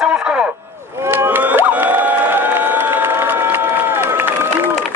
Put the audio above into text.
Uskoro.